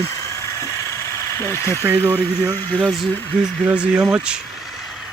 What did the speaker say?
Böyle tepeye doğru gidiyor. Biraz düz, biraz yamaç.